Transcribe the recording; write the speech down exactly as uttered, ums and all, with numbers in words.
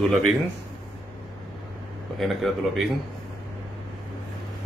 دولابين، وهنا كده دولابين.